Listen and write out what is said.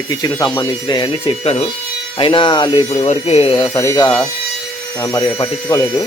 కిచెన్కి సంబంధించిన అన్నీ చెప్పాను. అయినా వాళ్ళు ఇప్పుడు వరకు సరిగా మరి పట్టించుకోలేదు.